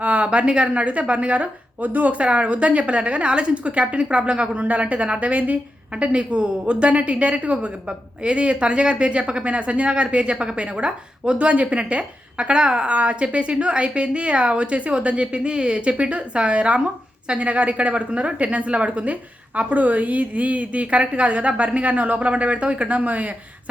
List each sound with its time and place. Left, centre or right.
0.0 s a woman's voice: right
6.0 s a woman's voice: right